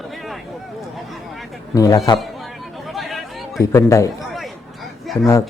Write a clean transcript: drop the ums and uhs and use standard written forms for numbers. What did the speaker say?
นี่แหละครับ ที่เพิ่นได้ เพิ่นว่า